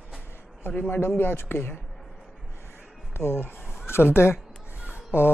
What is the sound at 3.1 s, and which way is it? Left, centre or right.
Speech, left.